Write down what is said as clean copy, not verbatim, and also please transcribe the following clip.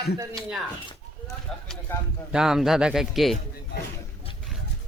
રામ દાદા કઈક કે.